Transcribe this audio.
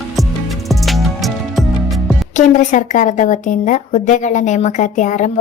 ಕೇಂದ್ರ ಸರ್ಕಾರದ ವತಿಯಿಂದ ಹುದ್ದೆಗಳ ನೇಮಕಾತಿ ಆರಂಭ.